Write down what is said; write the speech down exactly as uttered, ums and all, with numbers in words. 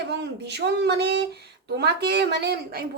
এবং ভীষণ মানে তোমাকে মানে আমি।